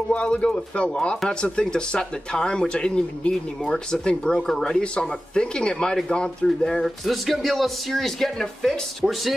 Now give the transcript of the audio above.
A while ago, it fell off. That's the thing to set the time, which I didn't even need anymore because the thing broke already. So I'm thinking it might have gone through there. So this is gonna be a little series getting it fixed. We're seeing